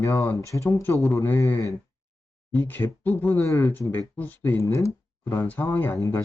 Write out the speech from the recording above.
최종적으로는 이 갭 부분을 좀 메꿀 수도 있는 그런 상황이 아닌가.